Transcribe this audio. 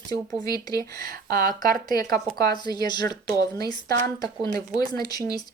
У повітрі, карта, яка показує жертовний стан, таку невизначеність.